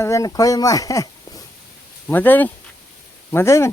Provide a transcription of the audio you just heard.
બેન ખોઈમાં મજા આવી, મજા આવી.